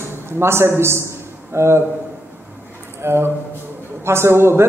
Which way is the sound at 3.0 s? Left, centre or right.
Right.